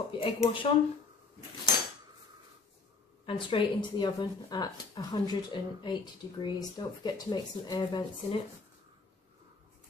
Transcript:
Pop your egg wash on and straight into the oven at 180 degrees. Don't forget to make some air vents in it.